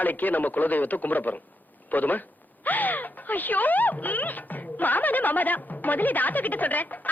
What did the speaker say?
நாளைக்கே நம்ம குலதெய்வத்தை கும்பிட போறோம். போதுமா? ஐயோ, மாமாதான் மாமாதான். முதல்ல இதை ஆத்தா கிட்ட சொல்றேன்.